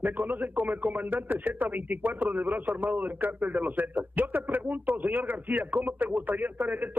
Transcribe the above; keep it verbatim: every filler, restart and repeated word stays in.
Me conocen como el comandante Z veinticuatro del brazo armado del cártel de los Zetas. Yo te pregunto, señor García, ¿cómo te gustaría estar en estos